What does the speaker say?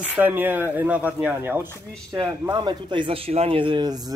Systemie nawadniania. Oczywiście mamy tutaj zasilanie z